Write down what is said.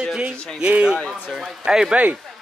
Yeah. Hey, babe.